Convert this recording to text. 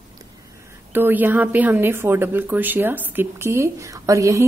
तो यहाँ पे हमने 4 double crochet skip किए और यहीं।